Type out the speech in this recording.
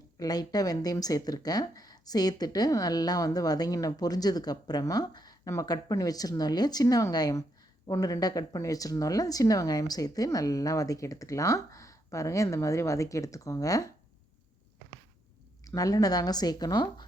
லைட்டாக வெந்தயம் சேர்த்துருக்கேன். சேர்த்துட்டு நல்லா வந்து வதங்கின பொரிஞ்சதுக்கப்புறமா நம்ம கட் பண்ணி வச்சுருந்தோம் இல்லையா சின்ன வெங்காயம், ஒன்று ரெண்டாக கட் பண்ணி வச்சுருந்தோம்ல, சின்ன வெங்காயம் சேர்த்து நல்லா வதக்கி எடுத்துக்கலாம். பாருங்கள், இந்த மாதிரி வதக்கி எடுத்துக்கோங்க. நல்லெண்ணெய் தாங்க சேர்க்கணும்.